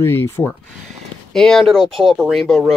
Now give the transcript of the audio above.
3, 4. And it'll pull up a Rainbow Road.